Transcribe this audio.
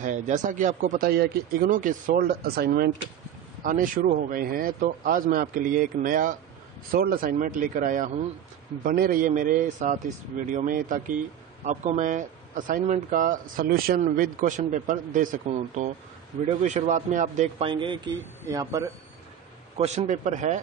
है। जैसा कि आपको पता ही है कि इग्नू के सोल्ड असाइनमेंट आने शुरू हो गए हैं, तो आज मैं आपके लिए एक नया सोल्ड असाइनमेंट लेकर आया हूं। बने रहिए मेरे साथ इस वीडियो में ताकि आपको मैं असाइनमेंट का solution with question paper दे सकूं। तो वीडियो की शुरुआत में आप देख पाएंगे कि यहाँ पर क्वेश्चन पेपर है।